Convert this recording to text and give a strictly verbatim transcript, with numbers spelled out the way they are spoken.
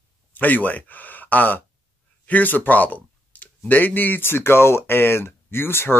Anyway, uh, here's the problem. They need to go and use her.